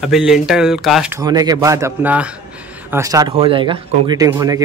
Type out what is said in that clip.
अभी lintel cast होने के बाद अपना स्टार्ट हो जाएगा कंक्रीटिंग होने के।